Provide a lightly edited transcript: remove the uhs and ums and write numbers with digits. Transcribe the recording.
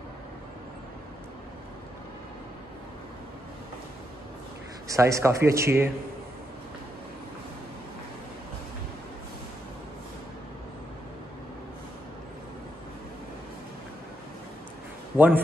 Size काफ़ी अच्छी है।